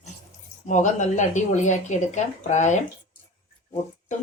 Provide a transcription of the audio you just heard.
മുഖം നല്ല അടിപൊളിയാക്കി എടുക്കാം. പ്രായം ഒട്ടും.